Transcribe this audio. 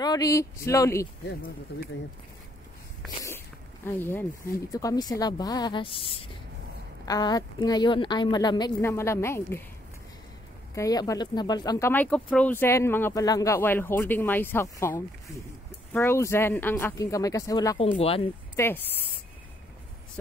Rory, slowly. Yeah, matawid na yan. Ayan, nandito kami sa labas. At ngayon ay malamig na malamig. Kaya balot na balot. Ang kamay ko frozen, mga palangga, while holding my cell phone. Frozen ang aking kamay kasi wala akong guantes.